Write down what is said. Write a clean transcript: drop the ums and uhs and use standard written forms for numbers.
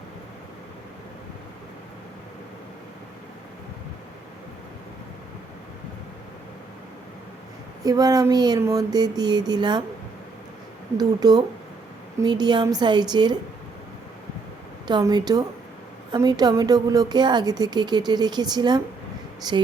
এবার আমি এর মধ্যে দিয়ে দিলাম দুটো মিডিয়াম সাইজের টমেটো। আমি টমেটোগুলোকে আগে থেকে কেটে রেখেছিলাম, সেই।